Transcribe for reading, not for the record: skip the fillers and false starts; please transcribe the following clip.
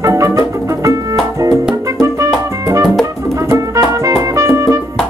(no speech)